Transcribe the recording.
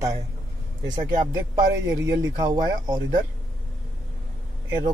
है। जैसा कि आप देख पा रहे हैं ये रियल लिखा हुआ है और इधर एरो।